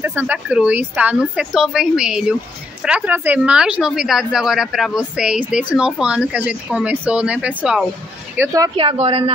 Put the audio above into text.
Santa Cruz, tá? No setor vermelho, para trazer mais novidades agora para vocês desse novo ano que a gente começou, né, pessoal? Eu tô aqui agora.